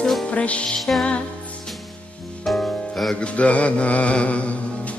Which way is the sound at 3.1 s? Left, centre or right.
Left.